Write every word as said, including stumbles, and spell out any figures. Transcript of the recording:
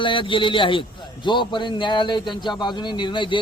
न्यायालयात गेलेली आहेत. जोपर्यंत न्यायालय त्यांच्या बाजूने निर्णय देत.